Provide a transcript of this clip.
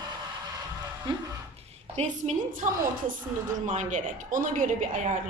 Hı? Resminin tam ortasında durman gerek. Ona göre bir ayarda.